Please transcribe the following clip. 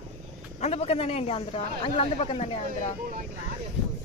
அந்த பக்கம் தானே ஆண்டி ஆந்திரா? அங்கே அந்த பக்கம் தானே ஆந்திரா?